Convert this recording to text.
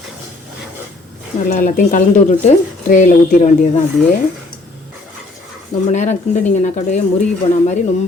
நல்லா எல்லாத்தையும் கலந்து விட்டுட்டு ட்ரேயில் ஊற்றிட வேண்டியது தான். அப்படியே ரொம்ப நேரம் கிண்டுனீங்கன்னாக்கா அப்படியே முருகி போன மாதிரி ரொம்ப.